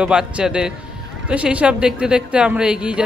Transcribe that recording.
বাচ্চাদের। তো সেই সব দেখতে দেখতে আমরা এগিয়ে।